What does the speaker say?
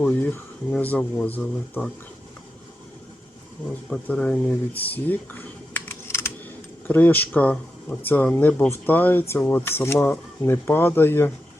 Їх не завозили. Так. Ось батарейний відсік. Кришка оця не бовтається, от сама не падає.